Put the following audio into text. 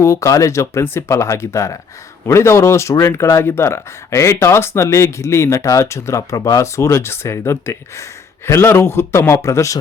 College principal ಆಗಿದ್ದಾರೆ. ಉಳಿದವರು ಸ್ಟೂಡೆಂಟ್ಗಳಾಗಿದ್ದಾರೆ. ಈ ಟಾಸ್ಕ್ನಲ್ಲಿ ಗಿಲ್ಲಿ ನಟ, ಚಂದ್ರಪ್ರಭಾ, ಸೂರಜ್ ಸೇರಿದಂತೆ ಎಲ್ಲರೂ ಉತ್ತಮ ಪ್ರದರ್ಶನ.